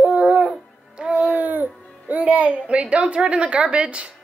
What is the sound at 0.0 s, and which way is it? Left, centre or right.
Dog, right.